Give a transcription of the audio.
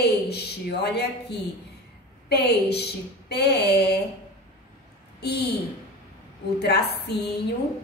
Peixe, olha aqui, peixe, P-E, I, o tracinho.